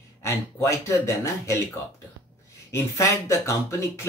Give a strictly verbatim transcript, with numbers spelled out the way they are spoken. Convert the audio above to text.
and quieter than a helicopter. In fact, the company